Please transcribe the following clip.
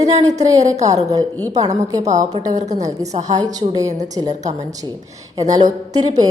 എന്തിനാണ് ഇത്രയേറെ കാറുകൾ? ഈ പണമൊക്കെ പാവപ്പെട്ടവർക്ക് നൽകി സഹായിച്ചൂടെ എന്ന് ചിലർ കമന്റ് ചെയ്യും. എന്നാൽ ഒത്തിരി പേർ.